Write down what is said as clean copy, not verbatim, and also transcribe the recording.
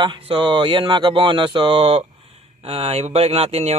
So yan mga kabungo, no? So ibabalik natin yung